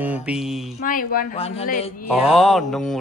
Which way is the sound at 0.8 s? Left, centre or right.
Left.